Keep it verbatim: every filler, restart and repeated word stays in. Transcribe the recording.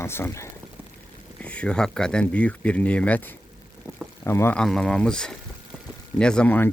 Sonra. Şu hakikaten büyük bir nimet ama anlamamız ne zaman.